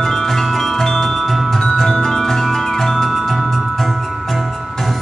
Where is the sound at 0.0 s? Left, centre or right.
Centre.